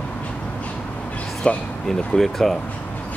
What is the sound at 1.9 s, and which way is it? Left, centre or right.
Speech, centre.